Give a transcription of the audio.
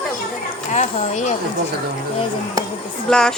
Blush.